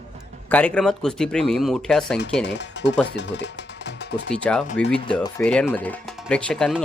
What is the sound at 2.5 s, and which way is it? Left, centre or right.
Speech, left.